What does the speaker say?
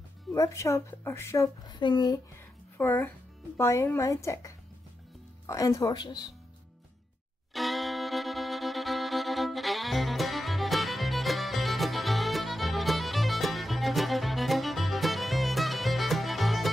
Web shop or shop thingy for buying my tack and horses.